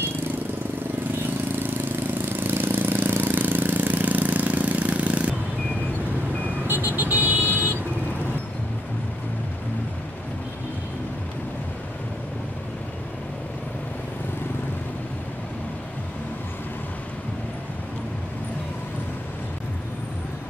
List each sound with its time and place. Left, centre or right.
2.4 s vehicle: right
6.7 s vehicle: right